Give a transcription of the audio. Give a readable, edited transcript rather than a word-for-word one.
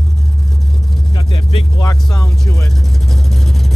Got that big block sound to it.